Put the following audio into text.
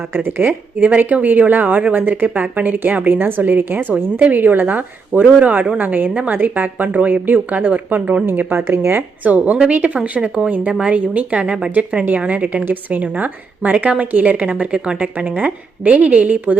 பார்க்குறதுக்கு. இது வரைக்கும் வீடியோவில் ஆர்டர் வந்திருக்கு, பேக் பண்ணியிருக்கேன் அப்படின்னு தான் சொல்லியிருக்கேன். ஸோ இந்த வீடியோவில் தான் ஒரு ஒரு ஆர்டரும் நாங்கள் எந்த மாதிரி பேக் பண்ணுறோம், எப்படி உட்காந்து ஒர்க் பண்ணுறோம்னு நீங்கள் பார்க்குறீங்க. ஸோ உங்கள் வீட்டு ஃபங்க்ஷனுக்கும் இந்த மாதிரி யூனிக்கான பட்ஜெட் ஃப்ரெண்ட்லியான ரிட்டன் கிஃப்ட்ஸ் வேணும்னா மறக்காமல் கீழே இருக்க நம்பருக்கு காண்டாக்ட் பண்ணுங்கள். டெய்லி டெய்லி புது